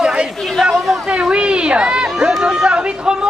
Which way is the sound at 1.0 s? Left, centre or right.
Right.